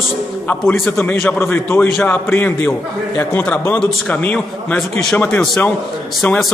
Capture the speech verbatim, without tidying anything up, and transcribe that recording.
A polícia também já aproveitou e já apreendeu. É contrabando, descaminho, mas o que chama atenção são essas.